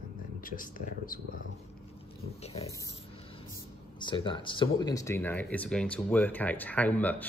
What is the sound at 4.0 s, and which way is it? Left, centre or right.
Speech, centre.